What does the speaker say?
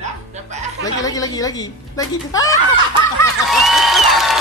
Dapat. Lagi, lagi, lagi, lagi. Lagi.